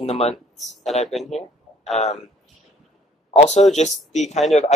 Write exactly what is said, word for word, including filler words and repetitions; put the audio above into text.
In the months that I've been here. Um, also, just the kind of